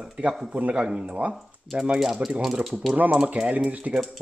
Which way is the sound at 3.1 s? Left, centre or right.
Right.